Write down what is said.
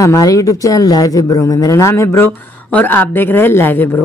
हमारे YouTube channel life bro में। मेरा नाम है ब्रो और आप देख रहे हैं लाइफ ब्रो।